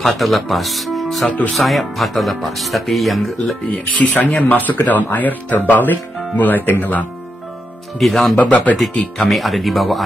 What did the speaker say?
Patah lepas. Satu sayap patah lepas. Tapi yang sisanya masuk ke dalam air, terbalik, mulai tenggelam. Di dalam beberapa detik kami ada di bawah.